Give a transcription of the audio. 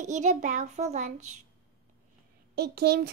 Eat a bao for lunch. It came.